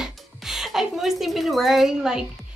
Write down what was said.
I've mostly been wearing like